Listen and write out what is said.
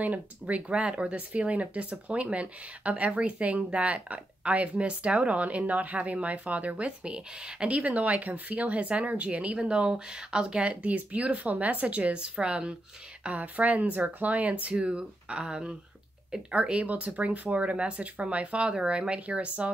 Of regret or this feeling of disappointment of everything that I've missed out on in not having my father with me. And even though I can feel his energy, and even though I'll get these beautiful messages from friends or clients who are able to bring forward a message from my father, or I might hear a song.